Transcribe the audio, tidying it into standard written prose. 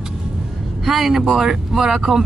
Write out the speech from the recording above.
Här inne bor våra kompisar.